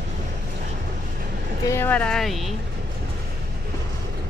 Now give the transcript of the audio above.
¿Qué llevará ahí?